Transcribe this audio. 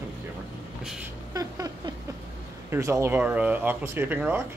Here's all of our aquascaping rock.